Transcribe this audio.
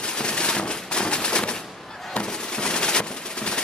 (no speech)